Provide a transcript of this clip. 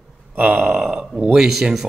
五位仙佛。